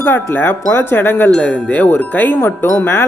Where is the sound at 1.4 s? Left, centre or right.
Left.